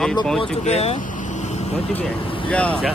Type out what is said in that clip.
हम लोग पहुंच चुके हैं। पहुंच चुके हैं। या।